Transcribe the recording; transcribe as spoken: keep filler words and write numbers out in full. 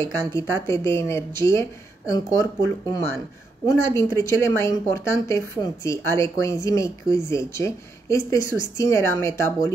Cantitate de energie în corpul uman. Una dintre cele mai importante funcții ale coenzimei Q zece este susținerea metabolismului.